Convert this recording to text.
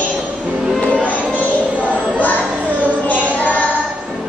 You and me will work together.